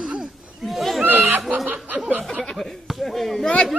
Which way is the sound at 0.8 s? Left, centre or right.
Centre.